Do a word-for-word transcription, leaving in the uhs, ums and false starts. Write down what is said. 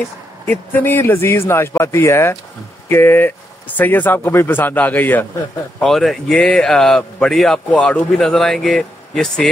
इतनी लजीज नाशपाती है कि सैयद साहब को भी पसंद आ गई है। और ये बड़ी आपको आड़ू भी नजर आएंगे, ये सेब।